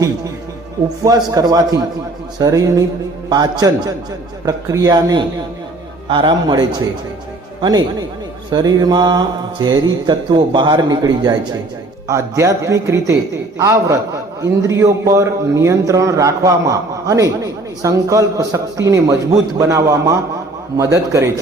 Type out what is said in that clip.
ઉપવાસ કરવાથી શરીરની પાચન પ્રક્રિયાને આરામ મળે છે અને શરીરમાં ઝેરી તત્વો બહાર નીકળી જાય છે. આધ્યાત્મિક રીતે આ વ્રત ઇન્દ્રિયો પર નિયંત્રણ રાખવામાં અને સંકલ્પ શક્તિને મજબૂત બનાવવામાં મદદ કરે છે.